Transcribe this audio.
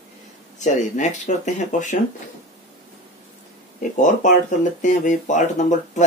चलिए नेक्स्ट करते हैं क्वेश्चन, एक और पार्ट कर लेते हैं भाई, पार्ट नंबर 12।